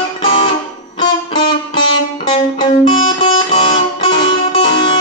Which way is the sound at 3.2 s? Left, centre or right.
Centre.